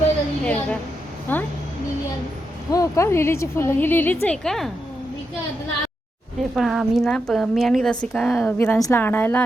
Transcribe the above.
हे बघा. हां, हो का? लिलीची फुलं, ही लिलीच आहे का? हे पण आम्ही ना, मी आणि रसिका विरांशला आणायला.